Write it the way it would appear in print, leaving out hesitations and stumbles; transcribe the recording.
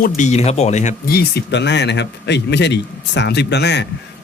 ตรดีนะครับบอกเลยครับ20 ดอลลาร์นะครับ เอ้ยไม่ใช่ดิ30 ดอลลาร์